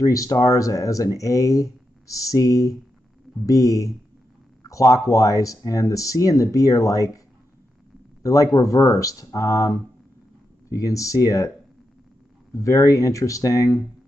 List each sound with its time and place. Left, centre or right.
0.0 s speech: left
8.2 s speech: left
12.5 s speech: left